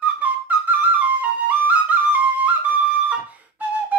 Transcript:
(no speech)